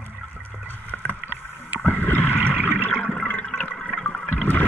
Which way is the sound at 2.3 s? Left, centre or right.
Right.